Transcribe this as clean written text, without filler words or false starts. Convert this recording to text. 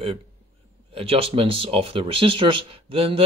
adjustments of the resistors, then